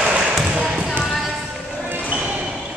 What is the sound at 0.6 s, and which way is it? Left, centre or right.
Basketball bounce, centre.